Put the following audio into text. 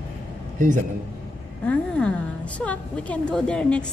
Hazelnut. Ah, so we can go there next.